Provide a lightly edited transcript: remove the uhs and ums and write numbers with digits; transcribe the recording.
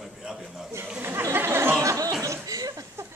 Might be happy I'm not there.